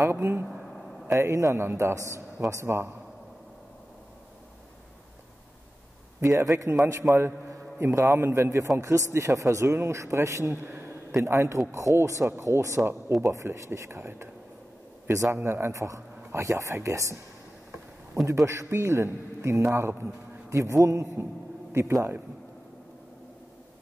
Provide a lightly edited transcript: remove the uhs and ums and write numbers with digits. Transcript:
Narben erinnern an das, was war. Wir erwecken manchmal im Rahmen, wenn wir von christlicher Versöhnung sprechen, den Eindruck großer, großer Oberflächlichkeit. Wir sagen dann einfach, ach ja, vergessen. Und überspielen die Narben, die Wunden, die bleiben.